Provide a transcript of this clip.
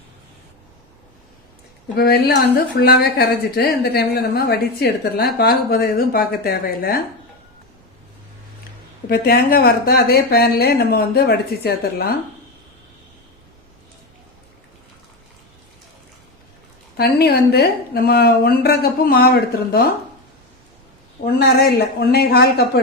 இப்போ வெல்லம் வந்து ஃபுல்லாகவே கரைச்சிட்டு இந்த டைமில் நம்ம வடித்து எடுத்துடலாம். பாகுபதம் எதுவும் பார்க்க தேவையில்லை. இப்போ தேங்காய் வறுத்தா அதே பேன்லேயே நம்ம வந்து வடித்து சேர்த்துடலாம். தண்ணி வந்து நம்ம 1.5 கப்பு மாவு எடுத்திருந்தோம். 1.5 இல்லை, 1.25 கப்பு.